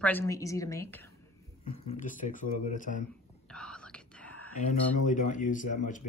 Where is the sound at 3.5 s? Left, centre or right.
Centre.